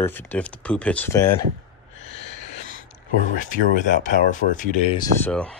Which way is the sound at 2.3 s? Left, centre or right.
Right.